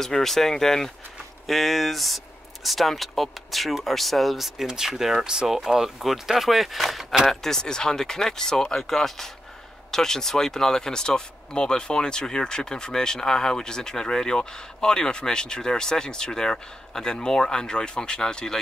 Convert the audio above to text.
As we were saying then, is stamped up through ourselves in through there, so all good that way. This is Honda Connect, so I got touch and swipe and all that kind of stuff, mobile phone in through here, trip information, AHA, which is internet radio, audio information through there, settings through there, and then more Android functionality like